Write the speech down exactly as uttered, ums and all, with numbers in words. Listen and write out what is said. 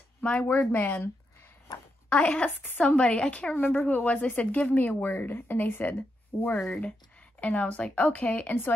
My word man. I asked somebody, I can't remember who it was, I said, give me a word. And they said, word. And I was like, okay. And so